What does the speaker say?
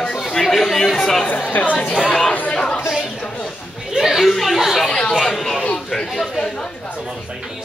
We do use up quite a lot of paper.